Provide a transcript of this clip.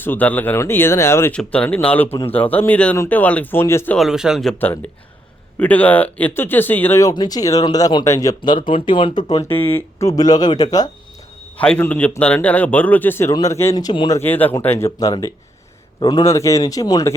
ధరలు కానివ్వండి, ఏదైనా యావరేజ్ చెప్తారండి. నాలుగు పుంజుల తర్వాత మీరు ఏదైనా ఉంటే వాళ్ళకి ఫోన్ చేస్తే వాళ్ళ విషయాలను చెప్తారండి. వీటి ఎత్తు వచ్చేసి 21 నుంచి 22 దాకా ఉంటాయని చెప్తున్నారు. 21 to 22 బిలోగా వీటి యొక్క హైట్ ఉంటుందని చెప్తున్నారండి. అలాగే బరువులు వచ్చేసి 2.5 కేజీ నుంచి 3.5 కేజీ దాకా ఉంటాయని చెప్తున్నారండి. 2.5 కేజీ నుంచి 3.5.